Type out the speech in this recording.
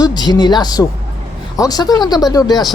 Hinilaso. Og sa tanan tambador diha sa.